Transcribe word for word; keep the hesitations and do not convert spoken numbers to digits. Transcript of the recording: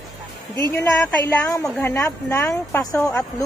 Hindi nyo na kailangan maghanap ng paso at